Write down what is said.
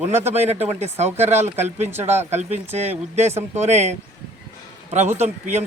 ఉన్నతమైనటువంటి సౌకర్యాలు కల్పించే ఉద్దేశంతోనే ప్రభుత్వం పిఎం.